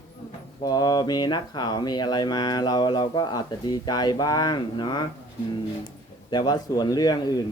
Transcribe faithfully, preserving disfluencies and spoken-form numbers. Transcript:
พอมีนักข่าวมีอะไรมาเราเราก็อาจจะดีใจบ้างเนาะอืมแต่ว่าส่วนเรื่องอื่น